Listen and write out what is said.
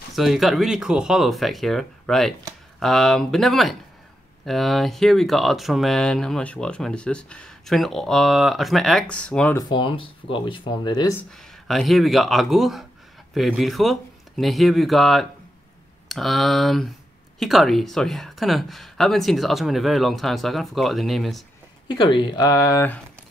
So you got really cool holo effect here, right? But never mind. Here we got Ultraman. I'm not sure what Ultraman this is. Ultraman X, one of the forms. Forgot which form that is. Here we got Agul, very beautiful. And then here we got Hikari. Sorry, I haven't seen this Ultraman in a very long time, so I kind of forgot what the name is. Hikari.